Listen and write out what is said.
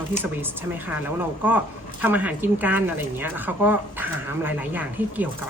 ที่สวิสใช่ไหมคะ แล้วเราก็ทำอาหารกินกันอะไรอย่างเงี้ย แล้วเขาก็ถามหลาย ๆ อย่างที่เกี่ยวกับ